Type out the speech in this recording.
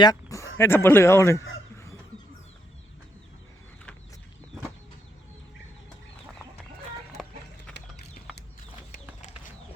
ยักษ์ให้ทำเรือเอาหนึ่ง